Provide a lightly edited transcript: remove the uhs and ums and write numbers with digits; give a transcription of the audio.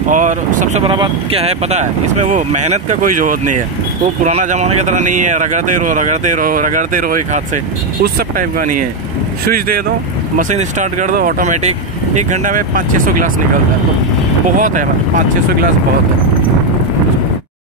और सबसे बड़ा बात क्या है पता है, इसमें वो मेहनत का कोई ज़रूरत नहीं है। वो पुराना ज़माने की तरह नहीं है, रगड़ते रहो रगड़ते रहो रगड़ते रहो एक हाथ से, उस सब टाइप का नहीं है। स्विच दे दो, मशीन स्टार्ट कर दो, ऑटोमेटिक एक घंटा में 500-600 गिलास निकलता है, तो बहुत है, 500-600 गिलास बहुत है।